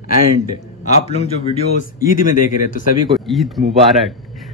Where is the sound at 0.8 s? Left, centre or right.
Left.